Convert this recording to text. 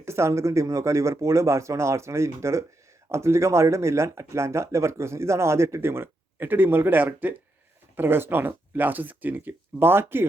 8 സ്ഥാനം നിൽക്കുന്ന ടീം നോക്കാം. Liverpool, Barcelona, Arsenal, Inter, Atletico Madrid, Milan, Atalanta, Leverkusen. ഇതാണ് ആദ്യ 8 ടീമുകൾ. 8 ടീമുകൾക്ക് ഡയറക്റ്റ് പ്രവേശനമാണ് ലാസ്റ്റ് 16ക്ക്. ബാക്കിയുള്ള